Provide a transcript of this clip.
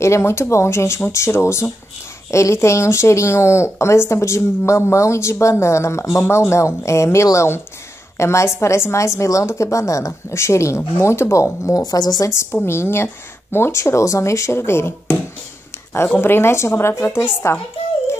Ele é muito bom, gente, muito cheiroso. Ele tem um cheirinho ao mesmo tempo de mamão e de banana. Mamão não, é melão. Parece mais melão do que banana, o cheirinho. Muito bom, faz bastante espuminha, muito cheiroso, amei o cheiro dele. Aí eu comprei, né, tinha comprado pra testar.